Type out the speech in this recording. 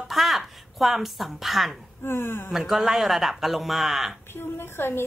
ภาพความสัมพันธ์ มันก็ไล่ระดับกันลงมา พี่ไม่เคยมี